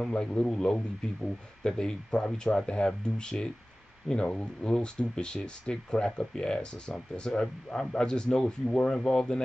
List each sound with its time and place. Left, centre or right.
0.0 s speech: centre